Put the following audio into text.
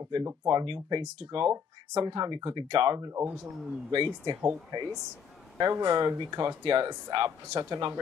They look for a new place to go. Sometimes because the government also raised the whole place. However, because there is a certain number.